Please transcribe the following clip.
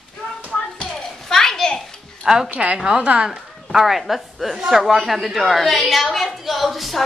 You unplugged it. Find it. Okay, hold on. All right, let's start walking out the door. Okay, now we have to go to